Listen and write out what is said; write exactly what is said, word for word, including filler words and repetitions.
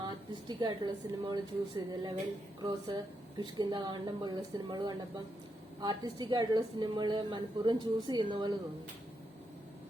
Artistic ആയിട്ടുള്ള സിനിമകൾ choose ചെയ്ത് ലെവൽ ക്രോസ്, കിഷ്കിന്ധ കാണ്ഡം പോലുള്ള സിനിമകൾ കണ്ടപ്പം ആർട്ടിസ്റ്റിക് ആയിട്ടുള്ള സിനിമകൾ മനഃപൂർവ്വം ചൂസ് ചെയ്യുന്ന പോലെ തോന്നി.